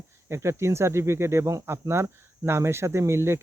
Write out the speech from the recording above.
একটা tin certificate এবং আপনার নামের সাথে মিল রেখে।